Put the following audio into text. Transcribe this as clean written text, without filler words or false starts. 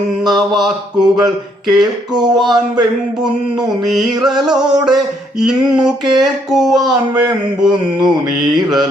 വാക്കുകൾ കേൾക്കുവാൻ വെമ്പുന്നു നീറലോടെ, ഇന്നു കേൾക്കുവാൻ വെമ്പുന്നു നീറലോടെ.